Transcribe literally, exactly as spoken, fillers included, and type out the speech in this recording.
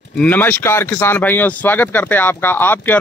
नमस्कार किसान भाइयों, स्वागत करते हैं आपका आपके।